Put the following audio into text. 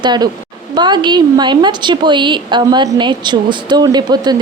బాగి మైమర్చిపోయి అమర్నే చూస్తూ ఉండిపోతుంది.